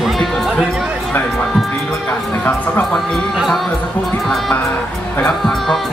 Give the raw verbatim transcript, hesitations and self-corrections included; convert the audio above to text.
ที่เกิดขึ้นในวันพรุ่งนี้ด้วยกันนะครับสำหรับวันนี้นะครับเมื่อสักครู่ที่ผ่านมานะครับทางครอบครัว